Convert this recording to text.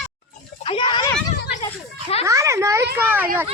ના રે, નહીં.